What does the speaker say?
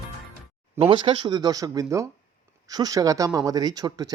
নমস্কার শুধু দর্শকবৃন্দ, সুস্বাগতম আমাদের এই ছোট্ট।